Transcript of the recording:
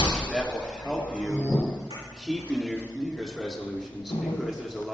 That will help you keep your New Year's resolutions, because there's a lot.